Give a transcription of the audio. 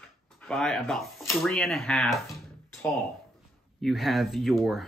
by about 3.5 tall. You have your